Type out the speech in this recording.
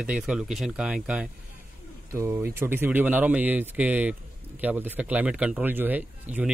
इसका लोकेशन कहाँ है कहाँ है। तो एक छोटी सी वीडियो बना रहा हूँ मैं। ये इसके क्या बोलते हैं, इसका क्लाइमेट कंट्रोल जो है यूनिट।